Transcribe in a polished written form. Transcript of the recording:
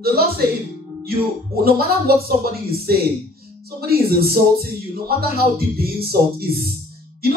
The Lord said, you, no matter what somebody is saying, somebody is insulting you, no matter how deep the insult is. You know.